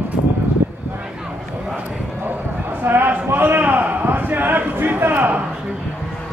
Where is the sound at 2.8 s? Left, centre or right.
Right.